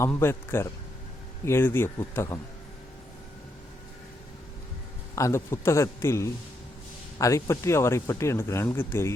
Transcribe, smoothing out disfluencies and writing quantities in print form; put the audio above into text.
அம்பேத்கர் எழுதிய புத்தகம். அந்த புத்தகத்தில் அதை பற்றி அவரை பற்றி எனக்கு நன்கு தெரியும்.